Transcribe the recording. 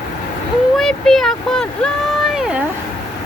อุ้ยเปียกหมดเลย